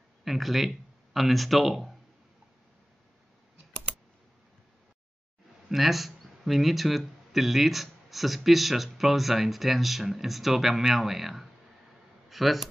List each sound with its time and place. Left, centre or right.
0.2 s speech: centre
5.7 s speech: centre